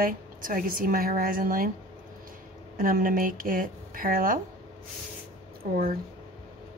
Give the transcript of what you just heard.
So I can see my horizon line. And I'm going to make it parallel or